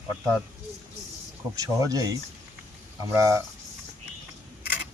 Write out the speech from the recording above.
অর্থাৎ খুব সহজেই আমরা।